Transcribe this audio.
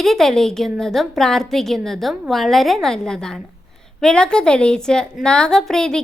തിരി തെളിയിക്കുന്നതും പ്രാർത്ഥിക്കുന്നതും വളരെ നല്ലതാണ്. വിളക്ക് തെളിയിച്ച് നാഗപ്രീതി.